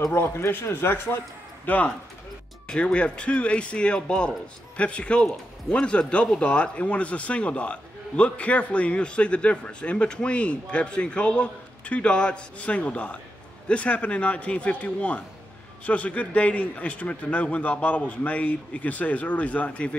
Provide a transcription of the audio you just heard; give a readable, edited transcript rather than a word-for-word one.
Overall condition is excellent. Done. Here we have two ACL bottles, Pepsi Cola. One is a double dot and one is a single dot. Look carefully and you'll see the difference. In between Pepsi and Cola, two dots, single dot. This happened in 1951. So it's a good dating instrument to know when the bottle was made. You can say as early as 1951.